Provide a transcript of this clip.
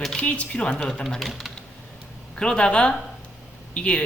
PHP로 만들어졌단 말이에요. 그러다가 이게